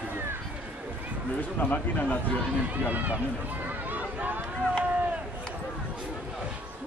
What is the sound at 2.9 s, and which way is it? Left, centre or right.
Speech, right.